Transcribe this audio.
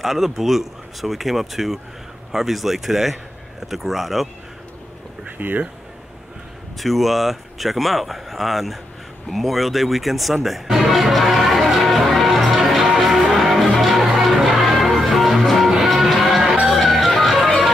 Out of the blue. So we came up to Harveys Lake today at the Grotto over here to check them out on Memorial Day weekend Sunday.